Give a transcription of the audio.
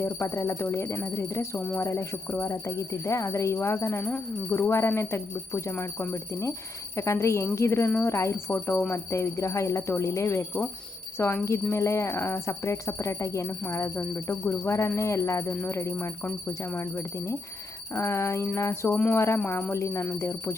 ದೇವ್ರ ಪಾತ್ರೆ ಎಲ್ಲ ತೊಳೆಯೋದೇನಾದರೂ ಇದ್ದರೆ ಸೋಮವಾರ ಇಲ್ಲ ಶುಕ್ರವಾರ ತೆಗಿತಿದ್ದೆ. ಆದರೆ ಇವಾಗ ನಾನು ಗುರುವಾರನೇ ತೆಗೆದ್ಬಿಟ್ಟು ಪೂಜೆ ಮಾಡ್ಕೊಂಡ್ಬಿಡ್ತೀನಿ. ಯಾಕಂದರೆ ಹೆಂಗಿದ್ರೂ ರಾಯರ ಫೋಟೋ ಮತ್ತು ವಿಗ್ರಹ ಎಲ್ಲ ತೊಳಿಲೇಬೇಕು. ಸೊ ಹಂಗಿದ್ಮೇಲೆ ಸಪ್ರೇಟ್ ಸಪ್ರೇಟಾಗಿ ಏನಕ್ಕೆ ಮಾಡೋದು ಅಂದ್ಬಿಟ್ಟು ಗುರುವಾರನೇ ಎಲ್ಲ ಅದನ್ನು ರೆಡಿ ಮಾಡ್ಕೊಂಡು ಪೂಜೆ ಮಾಡಿಬಿಡ್ತೀನಿ. ಇನ್ನು ಸೋಮವಾರ ಮಾಮೂಲಿ ನಾನು ದೇವ್ರ ಪೂಜೆ.